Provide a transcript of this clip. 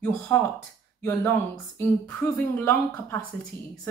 Your heart, your lungs, improving lung capacity. So